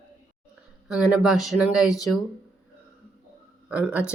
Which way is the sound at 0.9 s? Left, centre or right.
Centre.